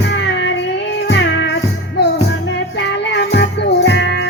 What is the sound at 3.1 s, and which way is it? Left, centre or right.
Music, left.